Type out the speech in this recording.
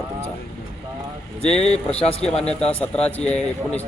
तुमचा. जे प्रशासकीय मान्यता 17ची आहे, 19.